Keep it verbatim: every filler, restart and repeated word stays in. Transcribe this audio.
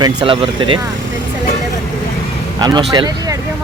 Friends ಎಲ್ಲ ಬರ್ತೀರಿ? Friends ಎಲ್ಲ ಇಲ್ಲೇ ಬರ್ತೀವಿ. ಆಲ್ಮೋಸ್ಟ್ ಎಲ್ ಮನೇಲಿ ಅಡುಗೆ.